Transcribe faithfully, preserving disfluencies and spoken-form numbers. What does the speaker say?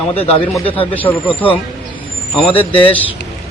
আমাদের দাবির মধ্যে থাকবে সর্বপ্রথম আমাদের দেশ।